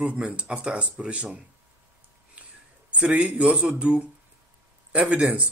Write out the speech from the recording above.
Improvement after aspiration. Three, you also do evidence.